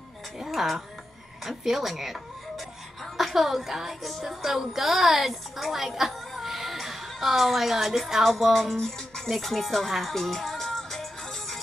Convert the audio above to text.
Yeah, I'm feeling it. Oh god, this is so good. Oh my god. Oh my god, this album makes me so happy.